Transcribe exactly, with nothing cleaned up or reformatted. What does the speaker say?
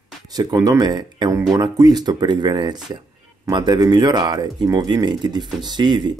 Secondo me è un buon acquisto per il Venezia, ma deve migliorare i movimenti difensivi.